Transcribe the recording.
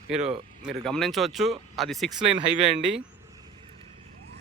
మీరు గమనించవచ్చు, అది 6 లైన్ హైవే అండి.